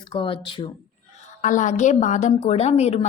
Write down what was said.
చేసుకోవచ్చు. అలాగే బాదం కూడా మీరు.